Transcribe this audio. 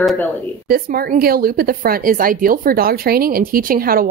Durability. This martingale loop at the front is ideal for dog training and teaching how to